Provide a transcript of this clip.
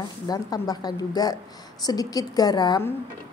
Dan tambahkan juga sedikit garam.